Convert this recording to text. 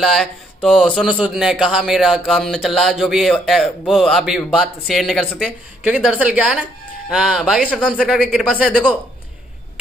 रहा है। तो सोनू सूद ने कहा मेरा काम नहीं चल रहा है, जो भी वो अभी बात शेयर नहीं कर सकते, क्योंकि दरअसल क्या है ना, बागेश्वर धाम सरकार की कृपा से देखो।